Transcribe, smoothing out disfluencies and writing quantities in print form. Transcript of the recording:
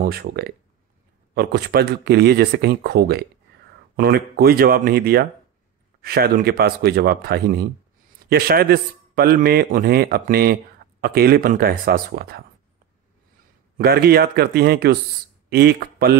खामोश हो गए और कुछ पल के लिए जैसे कहीं खो गए। उन्होंने कोई जवाब नहीं दिया। शायद उनके पास कोई जवाब था ही नहीं, या शायद इस पल में उन्हें अपने अकेलेपन का एहसास हुआ था। गार्गी याद करती हैं कि उस एक पल।